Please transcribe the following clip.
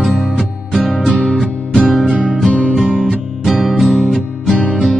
(no speech)